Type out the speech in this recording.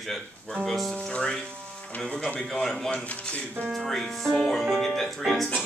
Up where it goes to 3. I mean, we're going to be going at 1, 2, 3, 4, and we get that 3, it's